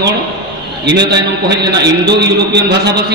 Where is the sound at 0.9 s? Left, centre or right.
Right.